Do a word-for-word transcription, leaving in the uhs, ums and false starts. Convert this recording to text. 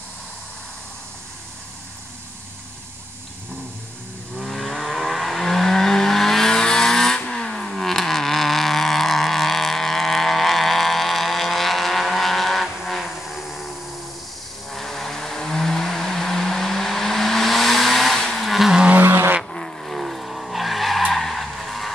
(no speech)